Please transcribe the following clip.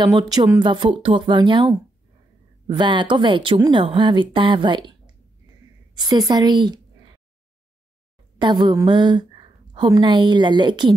Cả một chùm và phụ thuộc vào nhau. Và có vẻ chúng nở hoa vì ta vậy. Cesari, ta vừa mơ, hôm nay là lễ kỷ.